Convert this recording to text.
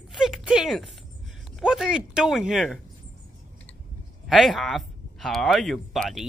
16th! What are you doing here? Hey, Half. How are you, buddy?